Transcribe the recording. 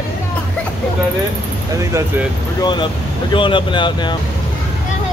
Is that it? I think that's it. We're going up. We're going up and out now.